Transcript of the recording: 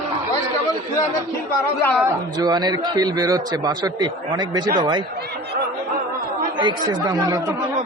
জোয়ানের খিল বেরোচ্ছে। 62 অনেক বেশি তো ভাই, এক্সেস দাম হলো তো।